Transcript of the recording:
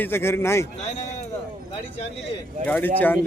घरी नाही. गाडीची आणलेली.